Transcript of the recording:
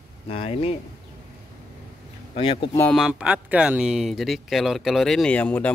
Nah, ini Bang Yakub mau manfaatkan nih. Jadi kelor-kelor ini ya, mudah.